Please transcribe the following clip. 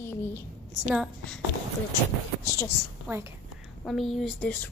It's not glitching. It's just like, let me use this.